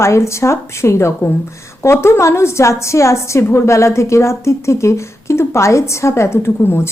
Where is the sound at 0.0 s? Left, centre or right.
Left.